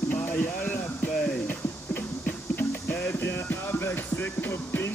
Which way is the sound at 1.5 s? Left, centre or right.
Left.